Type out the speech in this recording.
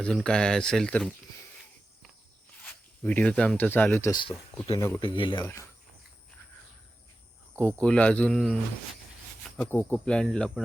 अजून काय असेल तर व्हिडिओ तर आमचा चालूच असतो कुठे ना कुठे गेल्यावर. कोकोला अजून, कोको प्लांटला पण.